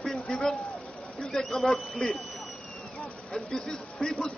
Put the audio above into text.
Been given till they come out clean. And this is people's.